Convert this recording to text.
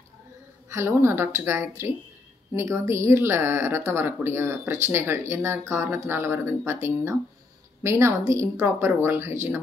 Hello, நான் doctor Gayatri. இன்றைக்கி வந்து ஈரில் ரத்தம் வரக்கூடிய பிரச்சனைகள் என்ன காரணத்தினால வருதுன்னு பார்த்தீங்கன்னா, மெயினாக வந்து improper oral hygiene.